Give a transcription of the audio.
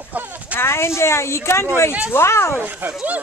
And he can't wait. Wow.